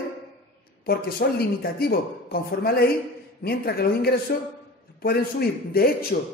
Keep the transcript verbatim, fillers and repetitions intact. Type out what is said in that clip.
porque son limitativos conforme a ley, mientras que los ingresos pueden subir. De hecho,